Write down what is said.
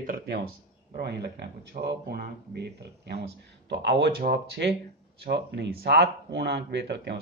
તૃતીયાંશ, બરાબર? અહીં લખી નાખું 6.2 તૃતીયાંશ. તો આવો જવાબ છે, 6 નહીં, 7.2 તૃતીયાંશ.